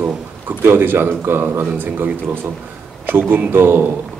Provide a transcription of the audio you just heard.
극대화되지 않을까라는 생각이 들어서 조금 더.